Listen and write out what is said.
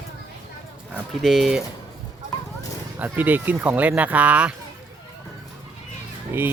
พี่เดย์ พี่เดย์ขึ้นของเล่นนะคะ